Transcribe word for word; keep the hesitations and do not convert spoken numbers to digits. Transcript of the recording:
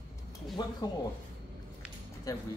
Cũng vẫn không ổn. Xem quý.